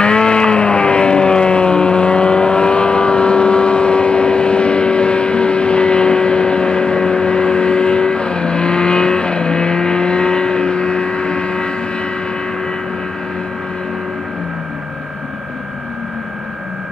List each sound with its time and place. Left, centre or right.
0.0 s vehicle: left